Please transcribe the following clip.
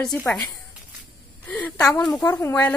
Allergy পায়, তামোল মুখত সোমোৱাই।